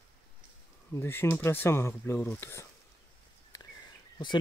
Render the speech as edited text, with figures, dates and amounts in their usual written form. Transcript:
Deși nu prea seamănă cu Pleurotus. O să